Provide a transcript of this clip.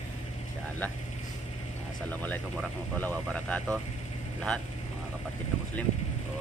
Inshallah. Assalamualaikum warahmatullahi wabarakatuh. Lahat mga kapatid na Muslim.